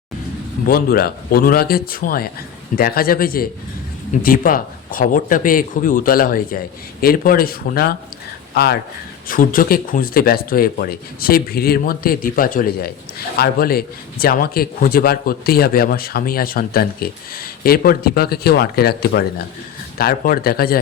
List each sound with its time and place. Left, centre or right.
0.7 s speech: left